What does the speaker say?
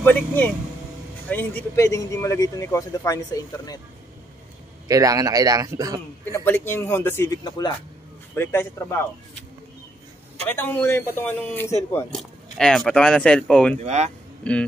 Balik niya eh. Ay, hindi pa pwedeng hindi malagay ito ni Cosa the Finest sa internet. Kailangan na kailangan to. Pinabalik niya yung Honda Civic na pula. Balik tayo sa trabaho. Pakita mo muna yung patungan ng cellphone. Ayan, patungan ng cellphone. Di ba?